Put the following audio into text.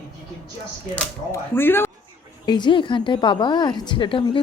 এই যে এখানটায় বাবা আর ছেলেটা মিলে।